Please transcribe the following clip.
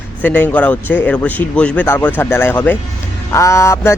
Centering করা হচ্ছে, এর উপরে শীট বসবে, তারপরে ছাদ ঢালাই হবে। আপনার।